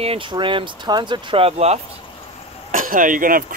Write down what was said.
Inch rims, tons of tread left. You're gonna have